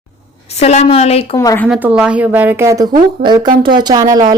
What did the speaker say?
அஸ்ஸலாமு அலைக்கும் வரஹ்மத்துல்லாஹி வபரகாத்துஹு. Welcome to our channel All.